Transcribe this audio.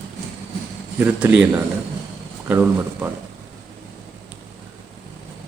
இருத்தலியலாளர், கடவுள் மறுப்பாளர்.